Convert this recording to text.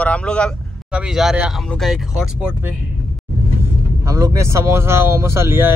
और हम लोग अभी जा रहे हैं हम लोग का एक हॉटस्पॉट पे। हम लोग ने समोसा वमोसा लिया।